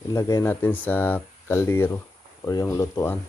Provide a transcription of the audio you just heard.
Ilagay natin sa kaldero o yung lutuan.